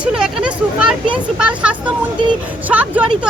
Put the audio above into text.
ছিল এখানে super, principal, স্বাস্থ্যমন্ত্রী সব জড়িত।